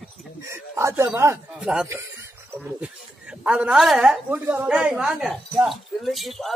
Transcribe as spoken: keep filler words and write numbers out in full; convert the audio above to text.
ஆத்தாமா? அதனால வாங்க பிள்ளைக்கு.